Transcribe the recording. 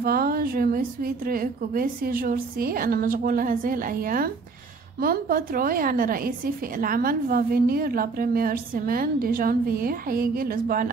Va, je me suis très occupée ces jours-ci، أنا مشغولة هذه الأيام. Mon patron يعني رئيسي في العمل va venir la première semaine de janvier، هيجي الأسبوع.